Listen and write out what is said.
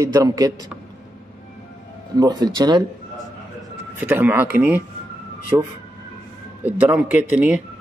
Drum kit، نروح في ال channel، فتح معاك هني، شوف ال drum kit هني.